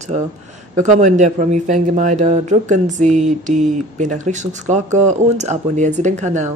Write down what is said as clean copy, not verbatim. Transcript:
Willkommen in der Promi-Fangemeinde, drücken Sie die Benachrichtigungsglocke und abonnieren Sie den Kanal.